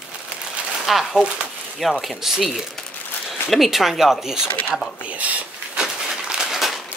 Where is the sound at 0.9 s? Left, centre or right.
Centre.